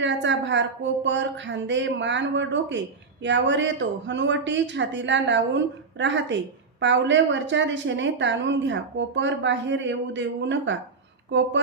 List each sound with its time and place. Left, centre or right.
0.0 s a woman's voice: right